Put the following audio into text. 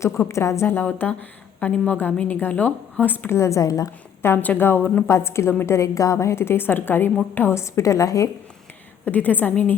तो खूप त्रास झाला होता आणि मग आम्ही निघालो हॉस्पिटलला जायला. तर आमच्या गावावरून 5 किलोमीटर एक गाव आहे, तिथे सरकारी मोठं हॉस्पिटल आहे, तर तिथेच आम्ही.